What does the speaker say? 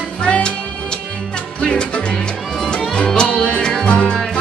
Break, clear the way. Oh, let her.